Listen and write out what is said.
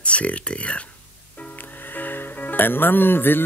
Erzählte er. Ein Mann will